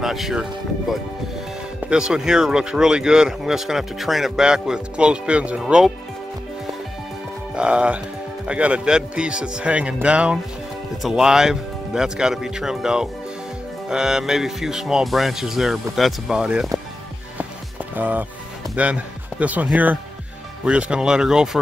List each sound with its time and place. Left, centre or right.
0.0 s speech: centre
7.5 s speech: centre
17.9 s speech: centre